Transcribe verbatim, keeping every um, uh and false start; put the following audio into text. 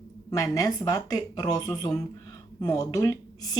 Мене звати Розум. Модуль.